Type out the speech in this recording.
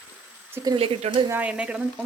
Chicken ഇതിലേക്ക് ഇട്ടിട്ടുണ്ട്. ഇത് ആ എണ്ണയിൽ കിടന്ന്.